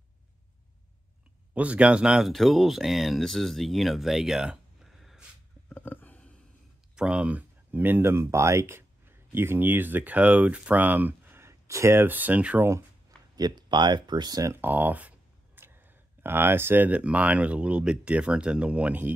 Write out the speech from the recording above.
Well, this is Guns, Knives, and Tools, and this is the Univega from Mendham Bike. You can use the code from Kev Central, get 5% off. I said that mine was a little bit different than the one he